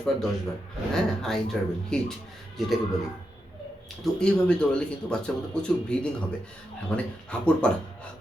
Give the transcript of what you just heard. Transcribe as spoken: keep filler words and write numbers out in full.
বার দশ বার, হ্যাঁ, high interval hit যেটাকে বলি। তো এইভাবে দৌড়ালে কিন্তু বাচ্চার মধ্যে প্রচুর ব্রিদিং হবে, মানে হাঁপড় পাড়া।